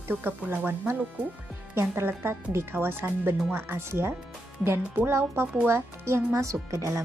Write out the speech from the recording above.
Kepulauan Maluku yang terletak di kawasan benua Asia dan Pulau Papua yang masuk ke dalam